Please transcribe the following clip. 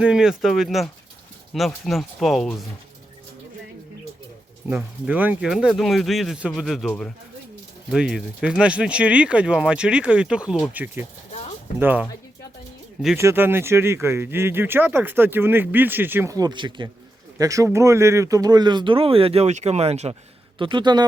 Місто видно на паузу. Да, біленькі, ну, я думаю, доїдуть, все буде добре. Доїдуть. Тобто почнуть чирікать вам, а чирікають то хлопчики. Да? Да. А дівчата ні? Дівчата не чирікають. І дівчата, кстати, в них більші, ніж хлопчики. Якщо в бройлерів, то бройлер здоровий, а дівчинка менша, то тут вона.